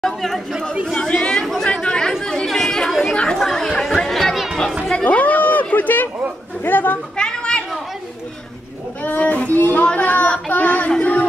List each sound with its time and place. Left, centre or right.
0.0 s speech: centre
0.9 s chatter: centre
5.0 s a sound: left
6.6 s chatter: left
7.2 s children playing: centre
9.0 s child singing: left
9.9 s a sound: left